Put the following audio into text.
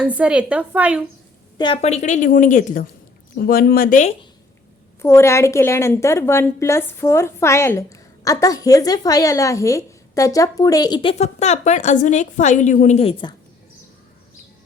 Answer येतं 5. ते आपण इकडे लिहून घेतलं. वनमध्ये फोर ॲड केल्यानंतर 1 + 4 5 आलं. आता हे जे 5 आलं आहे, त्याच्या पुढे इथे फक्त आपण अजून एक 5 लिहून घ्यायचा.